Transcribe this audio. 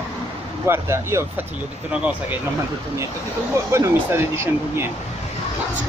Guarda, io infatti gli ho detto una cosa che non mi hanno detto niente, ho detto voi non mi state dicendo niente. Ma